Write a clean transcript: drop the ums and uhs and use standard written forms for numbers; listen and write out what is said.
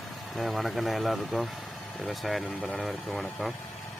வணக்கண்ணா எல்லாருக்கும், விவசாய நண்பர் அனைவருக்கும் வணக்கம்.